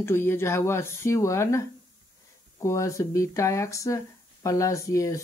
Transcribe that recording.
तो ये जो है वह c1 cos beta x plus ये।